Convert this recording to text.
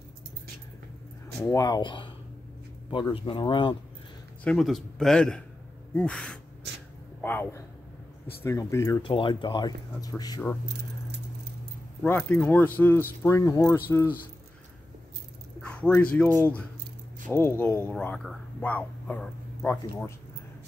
Wow. Bugger's been around. Same with this bed. Oof. Wow. This thing will be here till I die, that's for sure. Rocking horses, spring horses, crazy old, old, old rocker. Wow. Or rocking horse.